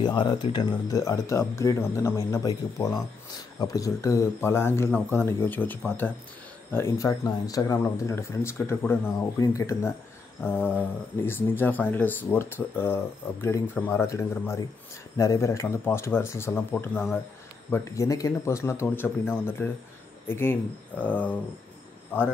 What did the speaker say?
RR 310லேருந்து அடுத்த upgrade வந்து நம்ம என்ன பைக்குக்கு போகலாம் அப்படின்னு சொல்லிட்டு பல ஆங்கிள் நான் உட்காந்து நான் யோசிச்சு யோசிச்சு பார்த்தேன். இன்ஃபேக்ட் நான் இன்ஸ்டாகிராமில் வந்து என்னோடய ஃப்ரெண்ட்ஸ் கிட்ட கூட நான் ஒப்பீனியன் கேட்டிருந்தேன், is Ninja 500 is worth upgrading from RR 3ங்கிற மாதிரி. நிறைய பேர் ஆக்சுவலாக வந்து பாசிட்டிவாக ரிசல்ட்ஸ் எல்லாம் போட்டிருந்தாங்க. பட் எனக்கு என்ன பர்சனலாக தோணுச்சு அப்படின்னா வந்துட்டு எகெயின் ஆர்ஆர்.